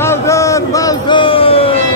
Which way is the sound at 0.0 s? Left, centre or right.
Centre.